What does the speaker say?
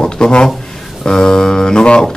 Od toho. Nová.